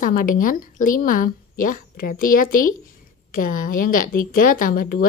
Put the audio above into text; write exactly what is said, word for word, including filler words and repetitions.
Sama dengan lima ya. Berarti ya tiga, ya enggak, tiga tambah dua.